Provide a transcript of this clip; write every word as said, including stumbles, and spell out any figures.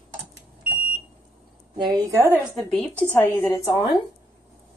There you go. There's the beep to tell you that it's on.